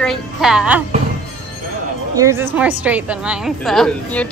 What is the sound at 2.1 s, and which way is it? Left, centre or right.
A woman's voice, centre.